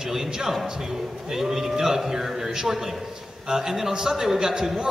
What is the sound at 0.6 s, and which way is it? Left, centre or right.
Speech, right.